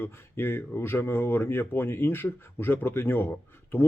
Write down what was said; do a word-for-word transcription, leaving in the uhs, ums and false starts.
і вже ми говоримо і Японію, і інших, вже проти нього. Тому.